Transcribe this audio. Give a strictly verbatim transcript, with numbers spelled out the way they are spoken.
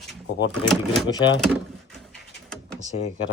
forty-five degree ko siya. Kasi.